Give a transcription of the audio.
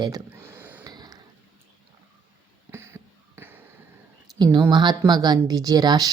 ಅದು. ಇನ್ನು ಮಹಾತ್ಮ ಗಾಂಧೀಜಿಯ ರಾಷ್ಟ್ರ.